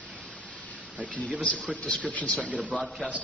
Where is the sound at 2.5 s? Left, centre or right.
Right.